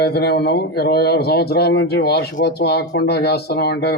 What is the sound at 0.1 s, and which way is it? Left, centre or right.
A man's voice, left.